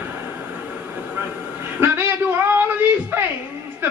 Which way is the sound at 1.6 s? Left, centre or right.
Right.